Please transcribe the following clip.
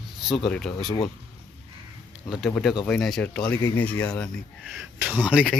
શું કર્યું તો શું બોલ? લટ્ટે બટ્ટે કપાઈ નાખે છે, ટોલી કઈ નહીં શિયાળાની ટોલી કઈ.